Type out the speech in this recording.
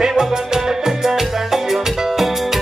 Vengo a cantarte esta canción.